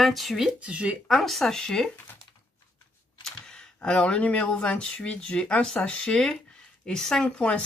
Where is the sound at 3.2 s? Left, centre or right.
Centre; by 4.5 s left.